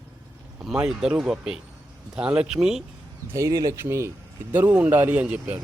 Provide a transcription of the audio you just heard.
అమ్మా ఇద్దరూ గొప్పే, ధనలక్ష్మి ధైర్యలక్ష్మి ఇద్దరూ ఉండాలి అని చెప్పాడు.